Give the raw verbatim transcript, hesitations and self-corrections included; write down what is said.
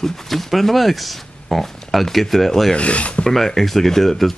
Just burn the box. Well, I'll get to that later. We're not actually gonna do that this.